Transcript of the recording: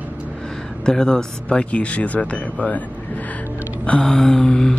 There are those spiky shoes right there, but.